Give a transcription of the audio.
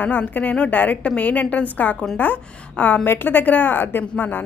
అందుకే నేను direct main entrance కాకుండా మెట్ల దగ్గర దింపమన్నాను.